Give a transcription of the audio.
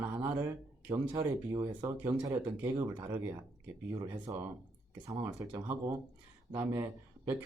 하나하나를 경찰에 비유해서 경찰의 어떤 계급을 다르게 이렇게 비유를 해서 이렇게 상황을 설정하고, 그 다음에.